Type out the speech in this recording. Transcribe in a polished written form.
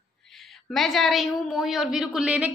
मैं जा रही हूँ मोही और वीरू को लेने।